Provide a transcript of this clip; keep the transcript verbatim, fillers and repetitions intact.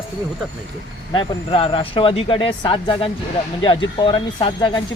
तुम्ही होतात नाही ते. नाही, पण रा- राष्ट्रवादीकडे सात जागांची, म्हणजे अजित पवारांनी सात जागांची.